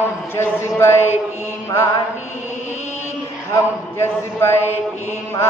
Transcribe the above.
जज़्बे ईमानी, हम जज़्बे ईमानी।